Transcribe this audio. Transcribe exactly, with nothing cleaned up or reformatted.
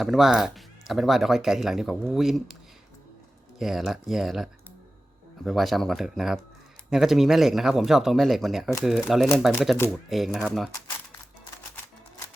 เอาเป็นว่าเอาเป็นว่าเดี๋ยวค่อยแกะทีหลังดีกว่าอุ้ย แย่ละแย่ละ เอาเป็นว่าช่างมันก่อนเถอะนะครับเนี่ยก็จะมีแม่เหล็กนะครับ ผมชอบตรงแม่เหล็กมันเนี่ยก็คือเราเล่นๆไปมันก็จะดูดเองนะครับเนาะ